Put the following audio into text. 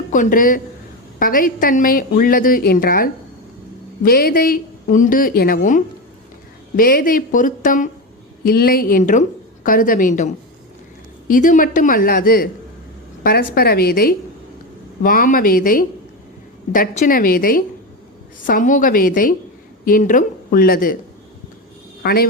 ஒன்று பகைத்தன்மை உள்ளது என்றால் வேதை உண்டு எனவும் வேதை பொருத்தம் இல்லை என்றும் கருத வேண்டும். இது மட்டுமல்லாது பரஸ்பர வேதை, வாம வேதை, தட்சிண வேதை, சமூக வேதை என்றும் உள்ளது.